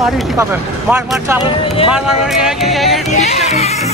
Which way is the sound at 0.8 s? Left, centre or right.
Centre.